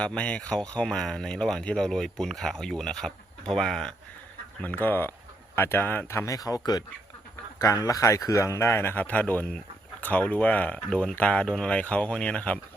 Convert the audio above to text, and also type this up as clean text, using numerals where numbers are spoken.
ไม่ให้เขาเข้ามาในระหว่างที่เราโรยปูนขาวอยู่นะครับ เพราะว่า มันก็อาจจะทำให้เขาเกิด การระคายเคืองได้นะครับ ถ้าโดนเขาหรือว่าโดนตาโดนอะไรเขาพวกนี้นะครับ